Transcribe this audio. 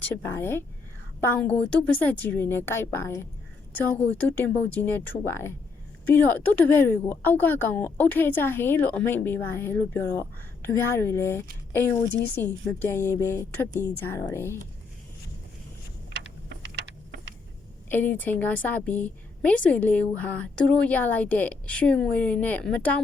ချစ်ပါတယ်။ပေါင်ကိုသူ့ပါးစပ်ကြီးတွေနဲ့ကိုက်ပါတယ်။ကျောကိုသူ့တင်းပုတ်ကြီးနဲ့ထုပါတယ်။ပြီးတော့သူ့တပည့်တွေကိုအောက်ကကောင်ကိုအုပ်ထဲကြဟေးလို့အမိန့်ပေးပါတယ်လို့ပြောတော့တပည့်တွေလည်းအိမ်အိုကြီးဆီမပြန်ရဲပဲထွက်ပြေးကြတော့တယ်။အဲ့ဒီချိန်ကစပြီးမိတ်ဆွေလေးဦးဟာသူတို့ရလိုက်တဲ့ရွှေငွေတွေနဲ့မတောင့်။